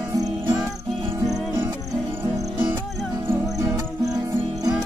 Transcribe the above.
मसीहा की जय जय जय, बोलो बोलो मसीहा।